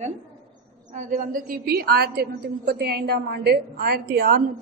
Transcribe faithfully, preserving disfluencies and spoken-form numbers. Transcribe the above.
அது வந்து கிபி ஆயிரத்தி எட்நூற்றி முப்பத்தி ஐந்தாம் ஆண்டு, ஆயிரத்தி அறுநூத்தி.